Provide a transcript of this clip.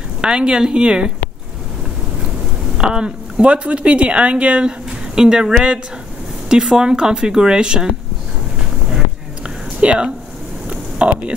Angle here. What would be the angle in the red deformed configuration? Yeah, obvious.